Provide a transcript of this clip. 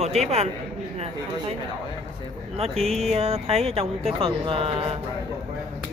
Trip anh. Nè, thấy nó chỉ thấy ở trong cái phần.